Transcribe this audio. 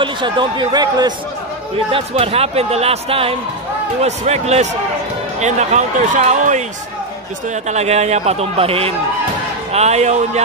Siya, don't be reckless. That's what happened the last time. He was reckless and na-counter siya. Oy, gusto niya talaga niya patumbahin. Ayaw niya.